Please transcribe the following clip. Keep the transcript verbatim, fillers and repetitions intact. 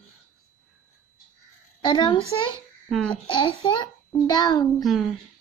आराम से हम्म ऐसे डाउन। हम्म।